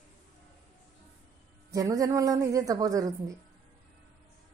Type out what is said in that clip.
జన్మజన్మల్లోనూ ఇదే తప్పక జరుగుతుంది.